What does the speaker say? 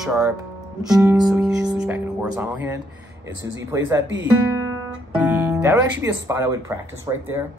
Sharp, G. So he should switch back into horizontal hand. As soon as he plays that B, E. That would actually be a spot I would practice right there.